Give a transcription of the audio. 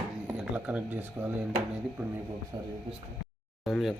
ఎట్లా కనెక్ట్ చేసుకోవాలి ఏంటనేది ఇప్పుడు మీకు ఒకసారి చూపిస్తాను.